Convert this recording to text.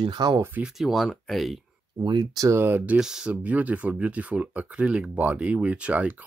Jinhao 51A with this beautiful, beautiful acrylic body, which I